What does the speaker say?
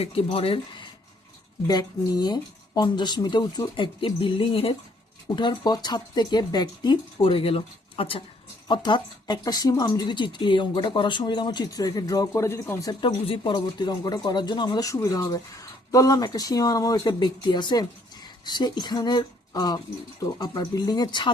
একটি ভরের ব্যাগ নিয়ে 50 মিটার উঁচু একটি বিল্ডিং এর উঠার পর ছাদ থেকে ব্যাগটি পড়ে গেল। আচ্ছা, অর্থাৎ একটা সীমা, আমি যদি এই অঙ্কটা করার সময় যদি আমার চিত্র এঁকে ড্র করে যদি কনসেপ্টটা বুঝি, পরবর্তীতে অঙ্কটা করার জন্য আমাদের সুবিধা হবে। ধরলাম একটা সীমা নামক একটা ব্যক্তি আছে, সে এখানের তো আপনার বিল্ডিং এর ছাদ।